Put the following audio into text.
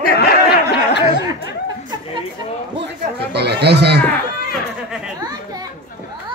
Que para la casa.